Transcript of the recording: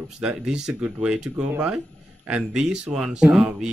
That this is a good way to go by. And these ones are we.